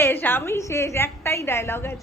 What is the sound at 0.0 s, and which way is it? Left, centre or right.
Speech, centre.